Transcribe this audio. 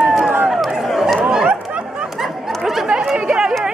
Mr. Benji, get out here.